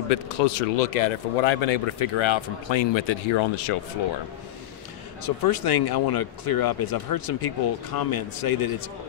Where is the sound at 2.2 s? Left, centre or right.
Left.